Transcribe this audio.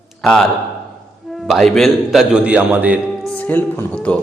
আর বাইবেলটা যদি আমাদের সেলফোন হতো।